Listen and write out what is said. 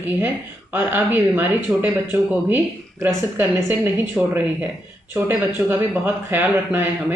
है और अब ये बीमारी छोटे बच्चों को भी ग्रसित करने से नहीं छोड़ रही है। छोटे बच्चों का भी बहुत ख्याल रखना है हमें।